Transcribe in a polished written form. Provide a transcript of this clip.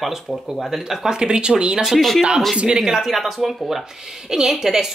Qua lo sporco, guarda, qualche briciolina sotto il tavolo, si vede che l'ha tirata su ancora. E niente, adesso.